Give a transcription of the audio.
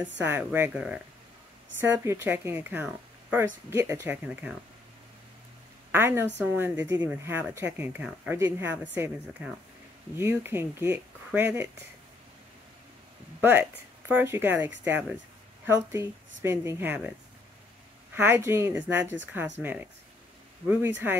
Aside regular. Set up your checking account. First, get a checking account. I know someone that didn't even have a checking account or didn't have a savings account. You can get credit, but first you got to establish healthy spending habits. Hygiene is not just cosmetics. Ruby's